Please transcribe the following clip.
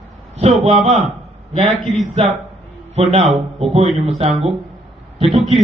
So bw'aba nga yakkiriza for now okwewenya omusango, tetukkiriza.